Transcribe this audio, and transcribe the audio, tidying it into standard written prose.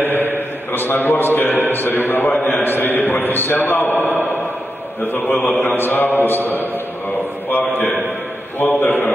В Красногорске соревнования среди профессионалов. Это было в конце августа в парке отдыха.